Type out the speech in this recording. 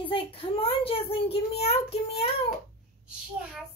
He's like, come on, Jesleen, get me out, get me out. She has.